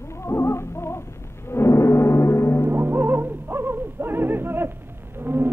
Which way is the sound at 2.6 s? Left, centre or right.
Right.